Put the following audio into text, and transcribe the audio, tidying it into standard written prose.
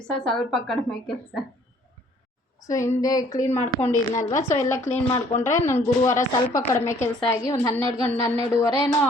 ದಿವಸ ಸ್ವಲ್ಪ ಕಡಿಮೆ ಕೆಲಸ. ಸೊ ಹಿಂದೆ ಕ್ಲೀನ್ ಮಾಡ್ಕೊಂಡಿದ್ನಲ್ವ, ಸೊ ಎಲ್ಲ ಕ್ಲೀನ್ ಮಾಡಿಕೊಂಡ್ರೆ ನನ್ನ ಗುರುವಾರ ಸ್ವಲ್ಪ ಕಡಿಮೆ ಕೆಲಸ ಆಗಿ ಒಂದು 12 ಗಂಟೆ, 12:30 ಏನೋ.